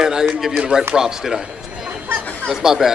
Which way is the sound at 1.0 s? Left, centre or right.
Centre.